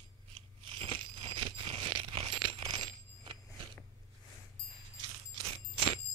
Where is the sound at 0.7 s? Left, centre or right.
Centre.